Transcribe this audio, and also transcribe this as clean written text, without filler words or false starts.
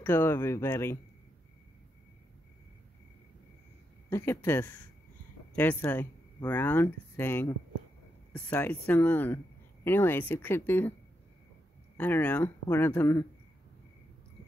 Go, everybody. Look at this. There's a round thing besides the moon. Anyways, it could be, I don't know, one of them.